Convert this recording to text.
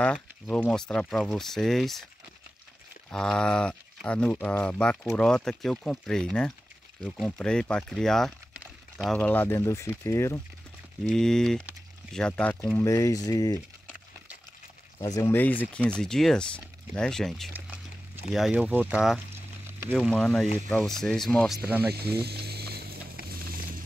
Vou mostrar para vocês a bacurota que eu comprei, né? Eu comprei para criar, tava lá dentro do chiqueiro e já tá com um mês e fazer um mês e 15 dias, né, gente? E aí eu vou estar filmando aí para vocês, mostrando aqui.